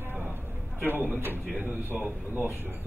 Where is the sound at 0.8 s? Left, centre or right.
Right.